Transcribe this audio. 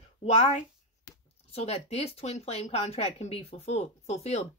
Why? So that this twin flame contract can be fulfilled.